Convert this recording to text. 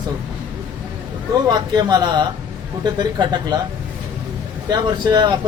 तो वाक्य मला कुठेतरी खटकला. त्या वर्षी आपण.